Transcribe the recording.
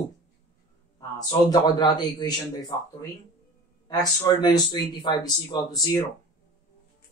Solve the quadratic equation by factoring. X squared minus 25 is equal to 0.